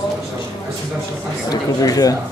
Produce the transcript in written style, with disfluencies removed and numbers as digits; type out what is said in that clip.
Řekl bych, že.